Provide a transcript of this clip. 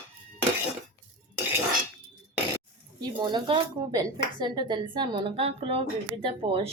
ఈ మునగాకు బెనిఫిట్స్ ఏంటో తెలుసా? మునగాకులో వివిధ